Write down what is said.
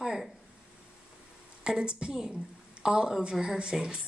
Heart. And it's peeing all over her face.